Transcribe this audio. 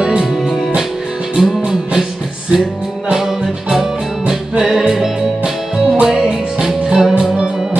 Ooh, just sitting on the dock of the bay, wasting time.